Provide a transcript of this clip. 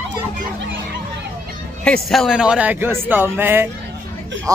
They selling all that good stuff, man.